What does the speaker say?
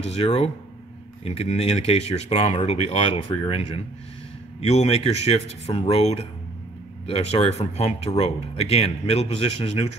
To zero. In the case of your speedometer, it'll be idle for your engine. You will make your shift from pump to road. Again, middle position is neutral.